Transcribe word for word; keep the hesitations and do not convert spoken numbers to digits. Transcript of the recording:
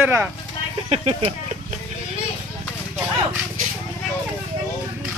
Pera.